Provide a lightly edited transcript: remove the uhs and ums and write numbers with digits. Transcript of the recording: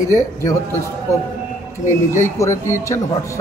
যেহেতু তিনি নিজেই করে দিয়েছেন। হোয়াটসঅ্যাপ।